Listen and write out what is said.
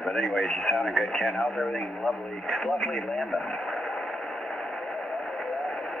But anyways, you sounded good, Ken. How's everything? Lovely, lovely Lambeth.